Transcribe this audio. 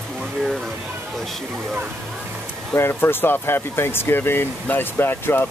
Here, and I play shooting guard. Brandon, first off, happy Thanksgiving. Nice backdrop.